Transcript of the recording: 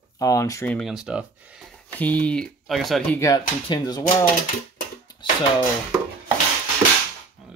On streaming and stuff. He, like I said, he got some tins as well. So.